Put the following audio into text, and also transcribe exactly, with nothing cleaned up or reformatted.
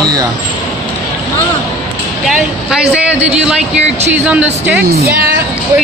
Yeah. Mama, Daddy. Isaiah, did you like your cheese on the sticks? Mm. Yeah.